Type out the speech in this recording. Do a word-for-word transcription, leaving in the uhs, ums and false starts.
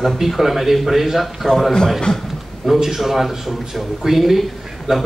La piccola e media impresa, crolla il paese. Non ci sono altre soluzioni. Quindi la